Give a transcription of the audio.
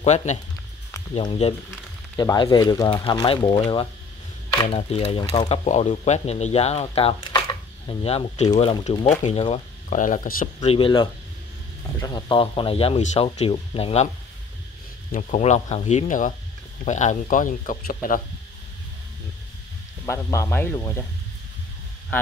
Quest này, dòng dây bãi về được hai mấy bộ nha các bác. Đây là thì dòng cao cấp của Audio Quest nên giá nó cao, giá 1 triệu hay là 1,1 triệu nghìn nha các bác. Còn đây là cái sub Rebel rất là to, con này giá 16 triệu, nặng lắm. Dòng khủng long hàng hiếm nha các bác, không phải ai cũng có những cọc sub này đâu. Bán ba mấy luôn rồi chứ.